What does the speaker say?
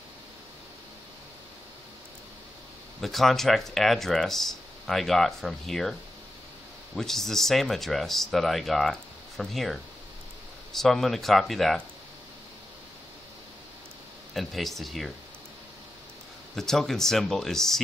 The contract address I got from here, which is the same address that I got from here. So I'm going to copy that and paste it here. The token symbol is